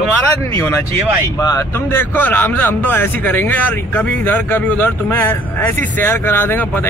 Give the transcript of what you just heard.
तुम्हारा नहीं होना चाहिए भाई। तुम देखो आराम से, हम तो ऐसी करेंगे यार, कभी इधर कभी उधर, तुम्हें ऐसी सैर करा देंगे पता।